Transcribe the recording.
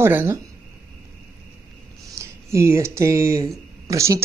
Ahora, ¿no? Y recién.